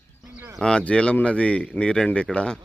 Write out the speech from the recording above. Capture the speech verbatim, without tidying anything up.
ఆ, జీలం నది నీరండి ఇక్కడ.